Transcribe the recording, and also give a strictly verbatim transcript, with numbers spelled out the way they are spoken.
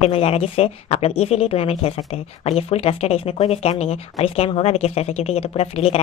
पे मिल जाएगा, जिससे आप लोग इजीली टूर्नामेंट खेल सकते हैं। और ये फुल ट्रस्टेड है, इसमें कोई भी स्कैम नहीं है। और स्कैम होगा भी किस तरह से, क्योंकि ये तो पूरा फ्रीली करा।